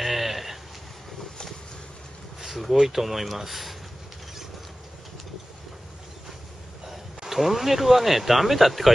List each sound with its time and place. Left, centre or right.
0.0 s a sound: centre
2.8 s speech: centre
7.3 s speech: centre